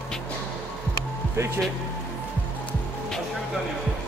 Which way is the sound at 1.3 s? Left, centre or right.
Right.